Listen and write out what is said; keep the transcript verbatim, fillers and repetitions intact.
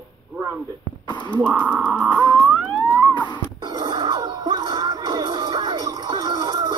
Grounded. What?